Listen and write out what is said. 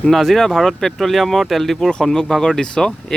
নাজিৰা ভাৰত পেট্ৰলিয়ামৰ তেল ডিপুৰ সন্মুখ ভাগৰ দৃশ্য।